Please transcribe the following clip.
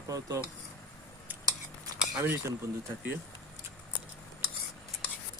আপাতত আমেরিকান বন্ধু থাকি।